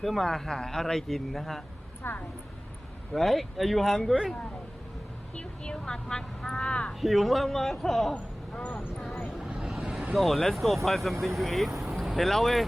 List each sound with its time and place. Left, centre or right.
0.0 s speech: centre
2.0 s a woman's voice: left
3.1 s speech: centre
5.3 s speech: centre
7.0 s speech: centre
8.1 s speech: left
9.5 s vehicle: centre
10.2 s speech: centre